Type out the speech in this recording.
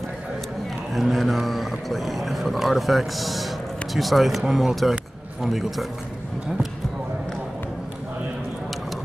And then I played for the artifacts, 2 Scythe, 1 Mortal Tech, 1 Beagle Tech. Okay.